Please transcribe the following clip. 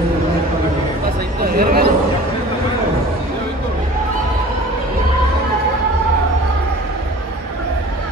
Pasadito de verga.